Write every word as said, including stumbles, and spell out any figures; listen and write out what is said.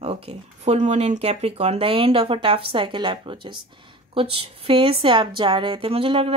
Okay, full moon in Capricorn, the end of a tough cycle approaches. कुछ phase से आप जा रहे थे, मुझे लग रहा।